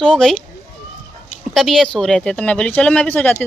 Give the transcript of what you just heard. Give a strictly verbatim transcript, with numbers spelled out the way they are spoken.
सो गई, तब ये सो रहे थे, तो मैं बोली चलो मैं भी सो जाती हूँ।